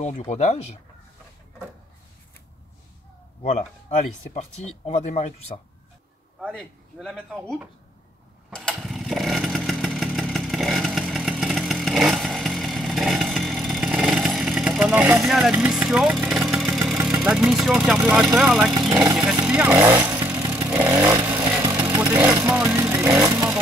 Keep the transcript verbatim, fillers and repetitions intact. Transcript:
Du rodage. Voilà, allez, c'est parti, on va démarrer tout ça. Allez, je vais la mettre en route. Donc on entend bien l'admission, l'admission au carburateur là qui, qui respire. Le pot d'échappement, lui, il est quasiment dans